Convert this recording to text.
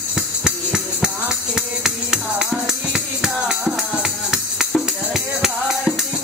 बांके बिहारी दा दरबार।